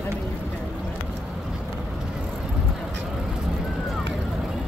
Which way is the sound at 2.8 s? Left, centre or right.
Centre.